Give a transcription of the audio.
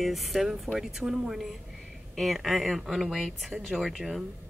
It's 7:42 in the morning and I am on the way to Georgia.